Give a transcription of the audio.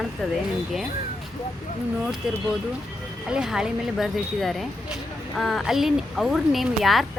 ಕಾಣ್ತದೆ ನಿಮಗೆ, ನೀವು ನೋಡ್ತಿರ್ಬೋದು. ಅಲ್ಲಿ ಹಾಳೆ ಮೇಲೆ ಬರೆದಿಟ್ಟಿದ್ದಾರೆ. ಅಲ್ಲಿ ಅವ್ರ ನೇಮ್ ಯಾರು.